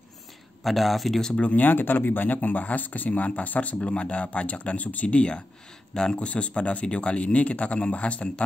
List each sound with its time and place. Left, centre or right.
0.7 s speech: centre
1.4 s speech: left
1.7 s speech: left
3.8 s speech: left